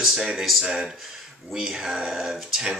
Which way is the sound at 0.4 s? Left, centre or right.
Centre.